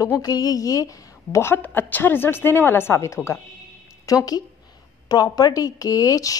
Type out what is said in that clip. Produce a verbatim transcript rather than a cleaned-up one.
लोगों के लिए ये बहुत अच्छा रिजल्ट्स देने वाला साबित होगा, क्योंकि प्रॉपर्टी के।